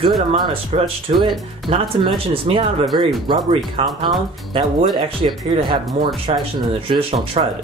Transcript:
Good amount of stretch to it, not to mention it's made out of a very rubbery compound that would actually appear to have more traction than the traditional tread.